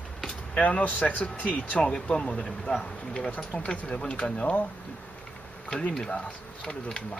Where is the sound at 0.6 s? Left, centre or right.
Left.